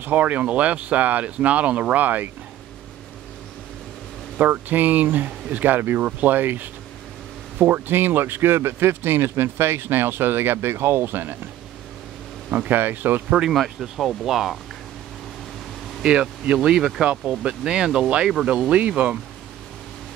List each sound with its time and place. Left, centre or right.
0.0 s speech: right
4.4 s speech: right
12.4 s speech: right
13.5 s speech: centre
16.0 s speech: centre